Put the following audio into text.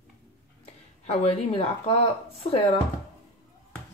حوالي ملعقة صغيرة.